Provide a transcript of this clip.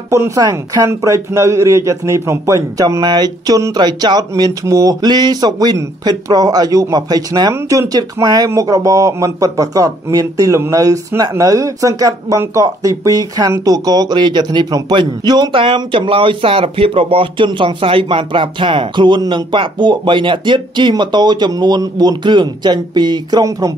ពុនសាំង ខណ្ឌព្រែកព្នៅ រាជធានីភ្នំពេញ។ ចំណែកជនត្រូវចោទមានឈ្មោះលីសុកវិន ភេទប្រុស អាយុ20ឆ្នាំ ជនជាតិខ្មែរ មុខរបរមិនពិតប្រាកដ មានទីលំនៅស្នាក់នៅសង្កាត់បឹងកក់ទី2 ខណ្ឌទួលគោក រាជធានីភ្នំពេញ។ យោងតាមចម្លើយសារភាពរបស់ជនសង្ស័យបានប្រាប់ថា ខ្លួននិងបក្សពួក3នាក់ទៀតជិះម៉ូតូចំនួន4គ្រឿងចេញពីក្រុងភ្នំ